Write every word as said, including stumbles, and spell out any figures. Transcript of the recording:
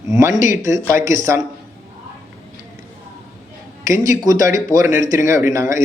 மண்டியிட்டு பாகிஸ்தான் கெஞ்சி கூத்தாடி போரை நிறுத்திடுங்க அப்படின்னாங்க.